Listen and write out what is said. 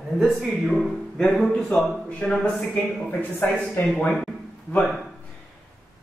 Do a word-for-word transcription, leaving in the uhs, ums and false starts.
And in this video, we are going to solve question number second of exercise ten point one.